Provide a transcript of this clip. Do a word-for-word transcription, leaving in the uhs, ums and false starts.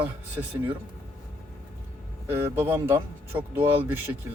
Sesleniyorum. Ee, babamdan çok doğal bir şekilde.